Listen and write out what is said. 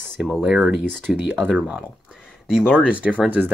Similarities to the other model. The largest difference is